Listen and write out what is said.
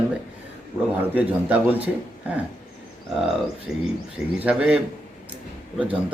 পুরো ভারতীয় জনতা বলছে, হ্যাঁ, সেই হিসাবে পুরো জনতা।